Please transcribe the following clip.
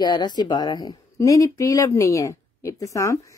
11 से 12 है। नहीं, प्री लव नहीं है इब्तिसाम।